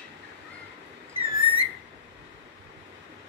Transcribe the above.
(no speech)